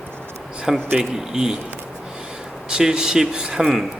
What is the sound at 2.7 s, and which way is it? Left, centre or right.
Speech, centre.